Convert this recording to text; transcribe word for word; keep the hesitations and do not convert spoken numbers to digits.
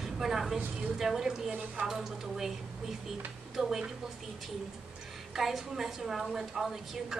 Were not misused, there wouldn't be any problem with the way we see the way people see teens. Guys who mess around with all the cute girls.